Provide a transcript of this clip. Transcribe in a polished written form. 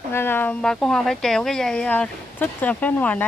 Nên ba của Hoa phải treo cái dây xích ra phía ngoài đây.